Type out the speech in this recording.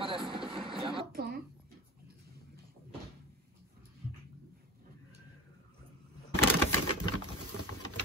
6分。